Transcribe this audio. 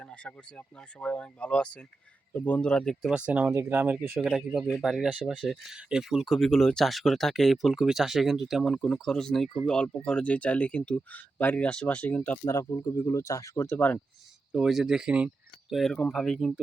আশা করছি আপনারা সবাই অনেক ভালো আছেন। তো বন্ধুরা দেখতে পাচ্ছেন আমাদের গ্রামের কৃষকেরা কীভাবে বাড়ির আশেপাশে এই ফুলকপিগুলো চাষ করে থাকে। এই ফুলকপি চাষে কিন্তু তেমন কোনো খরচ নেই, খুবই অল্প খরচে চাইলে কিন্তু বাড়ির আশেপাশে কিন্তু আপনারা ফুলকপিগুলো চাষ করতে পারেন। তো ওই যে দেখে নিন, তো এরকমভাবেই কিন্তু।